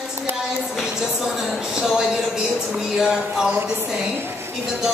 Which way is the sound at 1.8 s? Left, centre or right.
Centre.